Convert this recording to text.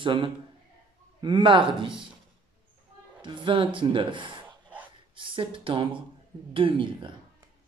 Sommes mardi 29 septembre 2020.